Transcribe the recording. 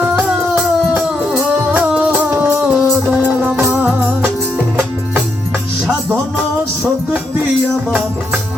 দয়াল আমার, সাধন শক্তি আমার।